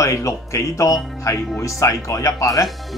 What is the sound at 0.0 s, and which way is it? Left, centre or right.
Speech, left.